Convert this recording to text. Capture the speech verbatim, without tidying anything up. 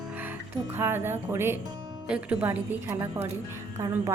তো খাওয়া দাওয়া করে একটু বাড়িতেই খেলা করে, কারণ।